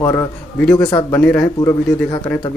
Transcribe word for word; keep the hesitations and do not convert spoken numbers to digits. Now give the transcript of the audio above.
और वीडियो के साथ बने रहें, पूरा वीडियो देखा करें तभी।